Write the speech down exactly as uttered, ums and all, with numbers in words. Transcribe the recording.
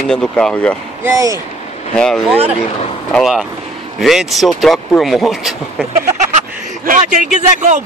Dentro do carro já. E aí? É, Bora. Olha lá. Vende seu troco por moto. Ó, quem quiser comprar.